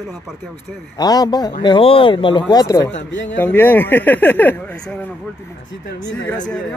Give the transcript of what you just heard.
Los aparté a ustedes. Ah, va, mejor, más los cuatro. También. También. Sí, esos eran los últimos. Así termina. Sí, gracias a Dios.